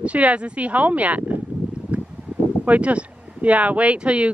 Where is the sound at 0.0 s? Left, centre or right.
Right.